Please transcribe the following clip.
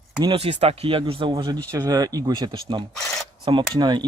Minus jest taki, jak już zauważyliście, że igły się też tną. Są obcinane.